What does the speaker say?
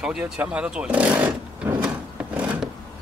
调节前排的座椅。